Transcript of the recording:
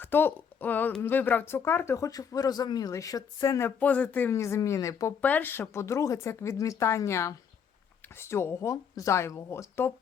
Хто вибрав цю карту, я хочу, щоб ви розуміли, що це не позитивні зміни. По-перше, по-друге, це як відмітання всього зайвого.